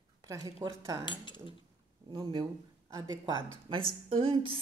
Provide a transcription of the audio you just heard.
Para recortar no meu adequado. Mas antes